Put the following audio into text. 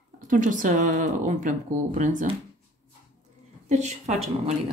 Atunci o să umplem cu brânză. Deci facem mămăliga.